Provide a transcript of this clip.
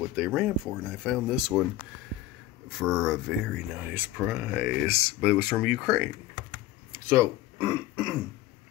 What they ran for, and I found this one for a very nice price, but it was from Ukraine. So,